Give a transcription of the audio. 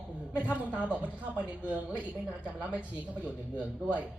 แม่ทัพมนตาบอกว่าจะเข้าไปในเมือง และอีกไม่นานจะมารับแม่ชีเข้าไปอยู่ในเมืองด้วย